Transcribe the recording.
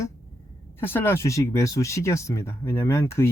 테슬라 주식 매수 시기였습니다. 왜냐면 그